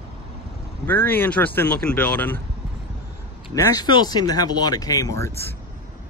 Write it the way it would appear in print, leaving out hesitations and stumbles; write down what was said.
Very interesting looking building. Nashville seemed to have a lot of Kmarts.